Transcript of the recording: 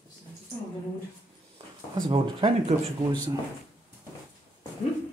Das ist aber gut. Das ist aber eine kleine Köpfchengröße. Hm?